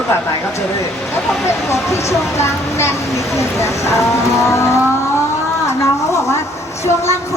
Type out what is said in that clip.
แบบไหนครับเชอรี่ ก็คงเป็นรถที่ช่วงล่างแน่นนิดนึงนะคะ อ๋อ น้องเขาบอกว่าช่วงล่าง